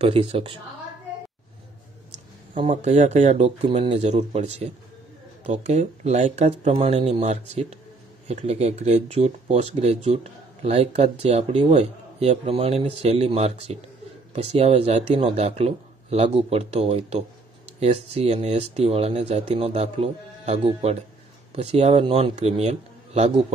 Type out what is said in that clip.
ભરી શકશો. આમાં કયા કયા ડોક્યુમેન્ટની જરૂર પડશે? તો કે લાયકાત પ્રમાણેની માર્કશીટ, એટલે કે graduate, post graduate લાયકાત જે આપણી હોય એ પ્રમાણેની છેલ્લી માર્કશીટ. પછી આવે જાતિનો દાખલો, લાગુ પડતો હોય તો. એસસી અને એસટી વાળાને જાતિનો દાખલો લાગુ પડે. પછી આવે નોન ક્રિમિનલ લાગુ.